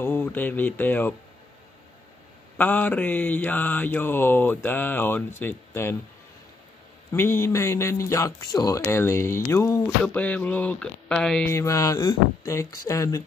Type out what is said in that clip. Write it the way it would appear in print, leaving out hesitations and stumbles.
Uuteen video pari ja joo, tää on sitten viimeinen jakso, eli YouTube Vlog päivä 9.